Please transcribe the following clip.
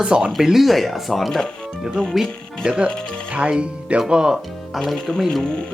สอนไปเรื่อยอ่ะสอนแบบเดี๋ยวก็วิทย์เดี๋ยวก็ไทย เดี๋ยวก็อะไรก็ไม่รู้